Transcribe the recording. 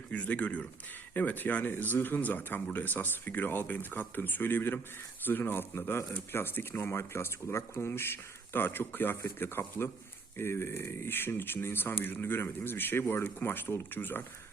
Yüzde görüyorum. Evet, yani zırhın zaten burada esas figüre albenisi kattığını söyleyebilirim. Zırhın altında da plastik, normal plastik olarak kullanılmış. Daha çok kıyafetle kaplı. İşin içinde insan vücudunu göremediğimiz bir şey. Bu arada kumaş da oldukça güzel.